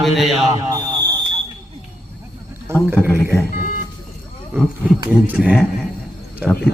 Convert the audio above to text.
ಅಂಕಗಳಿಗೆ ಎಂಚಿನ.